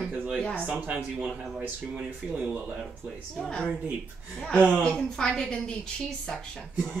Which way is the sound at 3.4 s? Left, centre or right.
Centre.